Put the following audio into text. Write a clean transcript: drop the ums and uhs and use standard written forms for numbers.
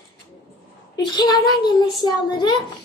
Ülkelerden gelen eşyaları.